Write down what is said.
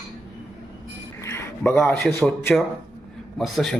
बघा, असे स्वच्छ मस्त.